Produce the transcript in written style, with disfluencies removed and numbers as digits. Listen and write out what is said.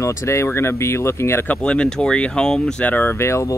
Today we're going to be looking at a couple inventory homes that are available.